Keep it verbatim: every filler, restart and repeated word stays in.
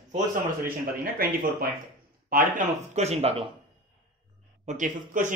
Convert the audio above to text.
Fourth சம்மோட solution பார்த்தீங்கன்னா twenty four point five. அடுத்து நம்ம ஃபிஃப்த் கொஸ்டின் பார்க்கலாம். Okay, fifth question.